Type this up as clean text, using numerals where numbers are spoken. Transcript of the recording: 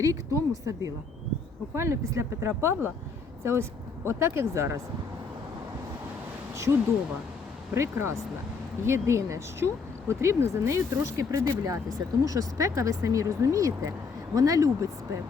Рік тому садила. Буквально після Петра Павла, це ось отак, як зараз. Чудова, прекрасна. Єдине, що потрібно за нею трошки придивлятися, тому що спека, ви самі розумієте, вона любить спеку.